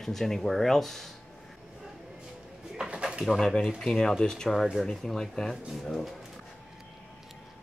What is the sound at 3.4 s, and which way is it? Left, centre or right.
Speech, centre.